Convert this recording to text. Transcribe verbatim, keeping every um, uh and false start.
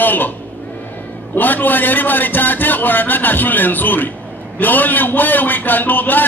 Uongo? Watu wa Nyaribari Chache wanataka shule nzuri. The only way we can do that.